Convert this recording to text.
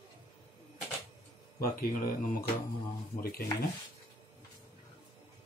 ബാക്കി കൂടെ നമുക്ക് മുറിക്കാം ഇങ്ങനെ.